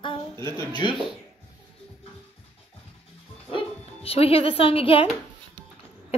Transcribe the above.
A little juice? Should we hear the song again?